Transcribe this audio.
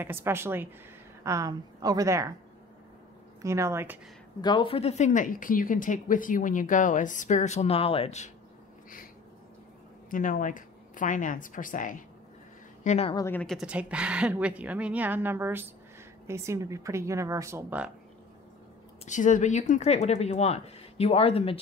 Especially over there. You know, like, go for the thing that you can take with you when you go as spiritual knowledge. You know, like finance per se. You're not really going to get to take that with you. I mean, yeah, numbers, they seem to be pretty universal, but she says, but you can create whatever you want. You are the